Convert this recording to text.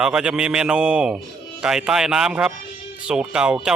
เราก็จะมีเมนูไก่ใต้น้ำครับ สูตรเก่าเจ้า